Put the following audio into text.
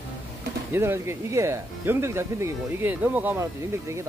얘들아, 이게 영덕이 잡힌 덕이고, 이게 넘어가면 또 영덕 되겠다.